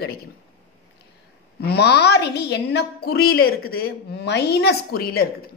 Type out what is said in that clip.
கிடைக்கணும். மாறிலி என்ன குறியில இருக்குது? மைனஸ் குறியில இருக்குது.